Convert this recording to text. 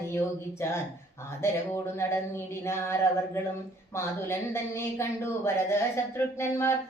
നിയോഗിച്ചാൻ. ആദരവോടു നടന്നിടിനാർ അവർകളും. മാതുലൻ തന്നെ കണ്ടു ഭരത ശത്രുഘ്നന്മാർ.